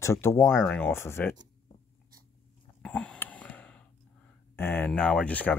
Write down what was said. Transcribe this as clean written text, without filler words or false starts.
Took the wiring off of it. And now I just got